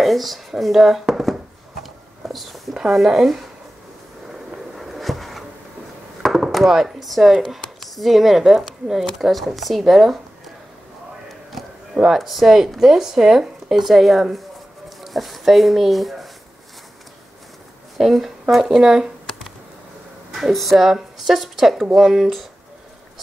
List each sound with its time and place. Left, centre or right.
0.0 s speech: centre
1.8 s a sound: centre
2.7 s speech: centre
4.7 s a sound: centre
6.2 s speech: centre
11.9 s speech: centre
12.2 s speech: centre
17.9 s speech: centre
20.3 s speech: centre